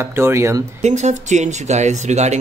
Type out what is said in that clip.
Raptoreum. Things have changed, guys, regarding